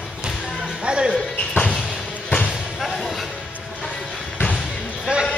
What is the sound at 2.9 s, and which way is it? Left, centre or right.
Music, centre.